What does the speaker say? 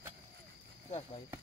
Gas, baik.